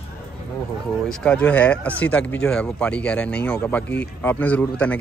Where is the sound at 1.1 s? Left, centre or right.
Centre.